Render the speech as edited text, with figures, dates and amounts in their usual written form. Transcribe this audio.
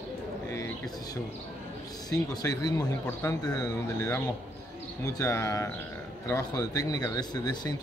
Qué sé yo, 5 o 6 ritmos importantes donde le damos mucho trabajo de técnica de ese.